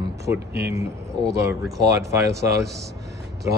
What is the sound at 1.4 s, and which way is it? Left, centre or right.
Speech, centre.